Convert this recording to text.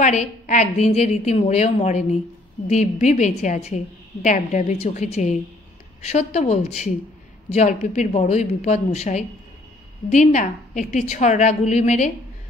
পারে একদিন যে রীতি মরেও মরেনি, দিব্যি বেঁচে আছে, ড্যাবড্যাবে চোখে চেয়ে। সত্য বলছি, জলপিপির বড়ই বিপদ মশাই। দিন না একটি ছড়া গুলি মেরে।